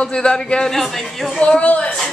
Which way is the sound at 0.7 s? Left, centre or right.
Centre.